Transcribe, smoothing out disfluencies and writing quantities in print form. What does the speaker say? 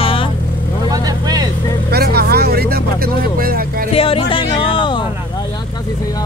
Pero ajá, ahorita porque no se puede sacar. Sí, ahorita no. Ya casi se.